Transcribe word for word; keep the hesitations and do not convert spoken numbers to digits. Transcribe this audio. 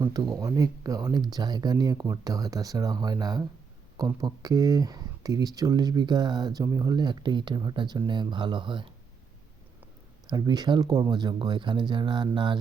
কিন্তু অনেক অনেক জায়গা নিয়ে করতে হয়, তাছাড়া হয় না। কমপক্ষে তিরিশ চল্লিশ বিঘা জমি হলে একটা ইটের ভাটার জন্য ভালো হয়। আর বিশাল কর্মযোগ্য এখানে যারা না।